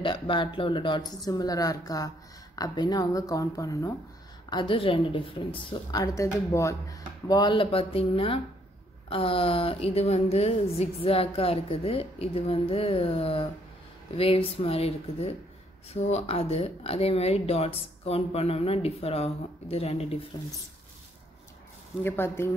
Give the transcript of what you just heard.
Battle உள்ள டாட்ஸும் சிமிலராக இருக்கா அப்படின்னு அவங்க கவுண்ட் பண்ணணும். அது ரெண்டு டிஃப்ரென்ஸ். ஸோ அடுத்தது பால். பாலில் பார்த்தீங்கன்னா இது வந்து ஜிக்ஸாக்காக இருக்குது, இது வந்து வேவ்ஸ் மாதிரி இருக்குது. ஸோ அது அதே மாதிரி டாட்ஸ் கவுண்ட் பண்ணோம்னா டிஃபர் ஆகும். இது ரெண்டு டிஃப்ரென்ஸ். இங்கே பார்த்தீங்கன்னா.